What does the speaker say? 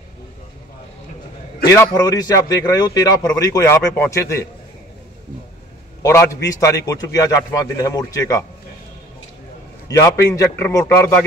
13 फरवरी से आप देख रहे हो, 13 फरवरी को यहां पे पहुंचे थे और आज 20 तारीख हो चुकी है, आज 8वां दिन है मोर्चे का। यहां पे इंजेक्टर मोर्टार दागे।